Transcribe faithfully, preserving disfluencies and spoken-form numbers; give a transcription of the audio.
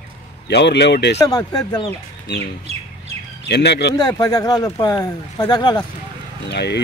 ఎవరు లేఅవుట్ వేసి? మా పేరు తెలవదు. ఎన్ని ఎకరాలు? పది ఎకరాలు, పది ఎకరాలు వస్తుంది.